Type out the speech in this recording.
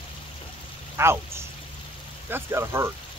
Ouch. That's gotta hurt.